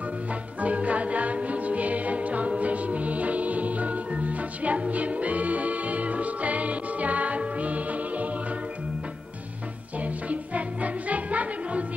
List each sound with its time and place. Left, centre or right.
0.3 s music: right
9.9 s music: right